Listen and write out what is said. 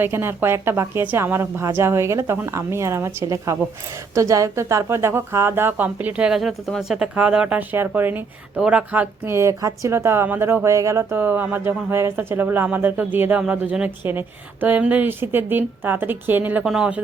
এখানে আর কয়েকটা বাকি আছে, আমার ভাজা হয়ে গেলে তখন আমি আর আমার ছেলে খাবো। তো যাই হোক, তো তারপর দেখো খাওয়া দাওয়া কমপ্লিট হয়ে গেছিলো। তো তোমাদের সাথে খাওয়া দাওয়াটা শেয়ার করিনি। তো ওরা খাচ্ছিলো, তো আমাদেরও হয়ে গেল। তো আমার যখন হয়ে গেছে, তো ছেলে বললো আমাদেরকেও দিয়ে দাও, আমরা দুজনে খেয়ে নিই। তো এমনি শীতের দিন তাড়াতাড়ি খেয়ে নিলে কোনো অসুবিধা।